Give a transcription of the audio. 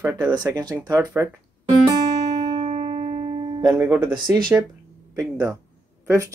Fret till the second string third fret. Then we go to the C shape, pick the fifth